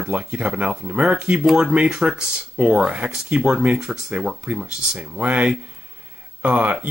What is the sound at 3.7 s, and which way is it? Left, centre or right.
Speech, centre.